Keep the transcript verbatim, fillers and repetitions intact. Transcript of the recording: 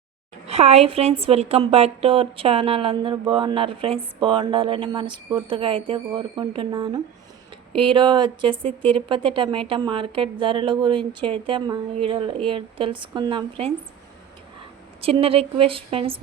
Hi friends, welcome back to our channel. అందరూ బాగున్నారు friends? బాగుండాలని మనస్ఫూర్తిగా అయితే కోరుకుంటున్నాను. ఈరోజు వచ్చేసి తిరుపతి టమాటా మార్కెట్ ధరల గురించి అయితే మా వీడియోలో తెలుసుకుందాం ఫ్రెండ్స్. చిన్న రిక్వెస్ట్ ఫ్రెండ్స్.